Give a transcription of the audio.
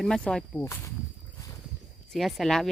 มาซอยปลูก เสียสละ